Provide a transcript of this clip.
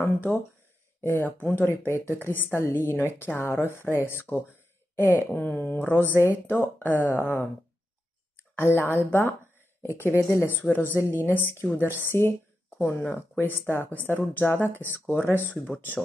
Appunto, ripeto, è cristallino, è chiaro, è fresco, è un roseto all'alba e che vede le sue roselline schiudersi con questa rugiada che scorre sui boccioni.